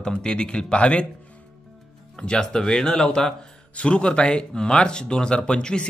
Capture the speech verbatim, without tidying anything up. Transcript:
ते देखील पाहावेत. जास्त वेळ न लावता सुरू करत आहे. मार्च दोन हजार पंचवीस.